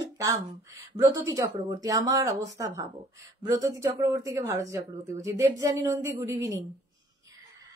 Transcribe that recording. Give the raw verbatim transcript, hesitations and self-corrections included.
Welcome. Bratati Chakraborty, আমার অবস্থা ভাবো। ব্রততী চক্রবর্তীকে ভারতী চক্রবর্তী বলছি। Debjani Nandi, good evening.